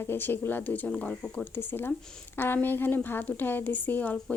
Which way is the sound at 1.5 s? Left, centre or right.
Left.